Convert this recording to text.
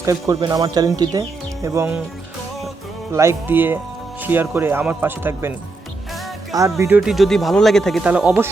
Subscribe করবেন আমার চ্যানেলটিতে এবং লাইক দিয়ে শেয়ার করে আমার পাশে থাকবেন। আর ভিডিওটি যদি ভালো লাগে থাকে তাহলে অবশ্যই।